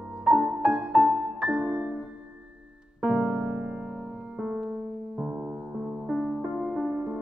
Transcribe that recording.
(no speech)